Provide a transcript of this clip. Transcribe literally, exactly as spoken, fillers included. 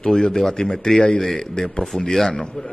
Estudios de batimetría y de, de profundidad, ¿no?